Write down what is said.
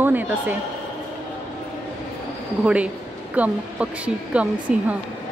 दोन आहेत असे घोडे कम पक्षी कम सिंह.